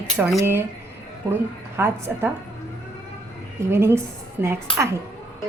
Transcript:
चणे उकडून हाच आता इव्हिनिंग स्नॅक्स आहे.